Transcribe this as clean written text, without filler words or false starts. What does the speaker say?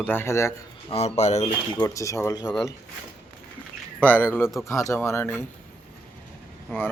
দেখা যাক আমার পায়রাগুলো কী করছে সকাল সকাল। পায়রাগুলো তো খাঁচা মারা নেই। আমার।